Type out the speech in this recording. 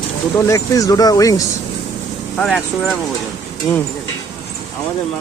দুটো leg piece, দুটো wings. সব 100 গ্রাম ওজন। আমাদের।